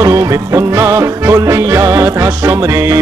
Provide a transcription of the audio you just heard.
ומכונה חוליית השומרים.